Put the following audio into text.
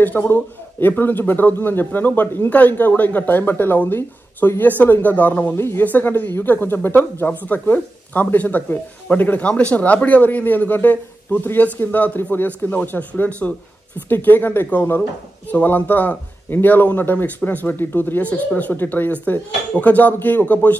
చేసినప్పుడు ఏప్రిల్ నుంచి బెటర్ అవుతుందని చెప్పినాను. బట్ ఇంకా ఇంకా కూడా ఇంకా టైం పట్టేలా ఉంది. సో యూఎస్ఏలో ఇంకా దారుణం ఉంది. యూఎస్ఏ కంటే యూకే కొంచెం బెటర్, జాబ్స్ తక్కువే, కాంపిటీషన్ తక్కువే. బట్ ఇక్కడ కాంపిటీషన్ ర్యాపిడ్గా పెరిగింది. ఎందుకంటే 2-3 ఇయర్స్ కింద, 3-4 ఇయర్స్ కింద వచ్చిన స్టూడెంట్స్ 50K కంటే ఎక్కువ ఉన్నారు. సో వాళ్ళంతా ఇండియాలో ఉన్న టైం ఎక్స్పీరియన్స్ పెట్టి 2-3 ఇయర్స్ ఎక్స్పీరియన్స్ పెట్టి ట్రై చేస్తే ఒక జాబ్కి ఒక పొజిషన్.